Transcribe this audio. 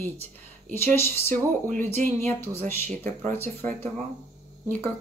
И чаще всего у людей нету защиты против этого. Никакой.